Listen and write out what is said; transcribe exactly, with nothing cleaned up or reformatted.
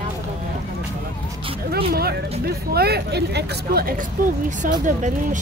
Remember, before in Expo Expo, we saw the vending machine.